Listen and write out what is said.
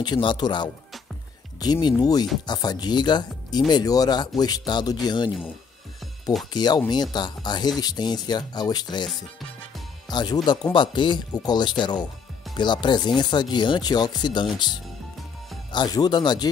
Natural. Diminui a fadiga e melhora o estado de ânimo, porque aumenta a resistência ao estresse. Ajuda a combater o colesterol pela presença de antioxidantes. Ajuda na